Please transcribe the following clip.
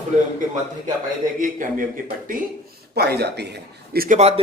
Phloem के मध्य क्या पाई जाएगी, कैम्बियम की पट्टी पाई जाती है। इसके बाद।